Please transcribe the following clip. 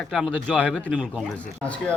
একটা আমাদের জয় হবে তৃণমূল কংগ্রেসের। আজকে।